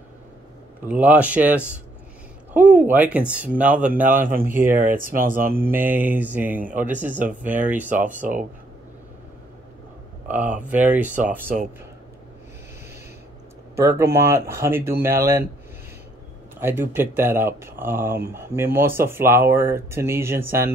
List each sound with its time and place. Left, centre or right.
0.8 s speech: centre
4.6 s speech: right
5.6 s speech: centre
8.2 s speech: right
10.3 s speech: centre
11.4 s speech: right
13.7 s speech: centre
16.5 s speech: centre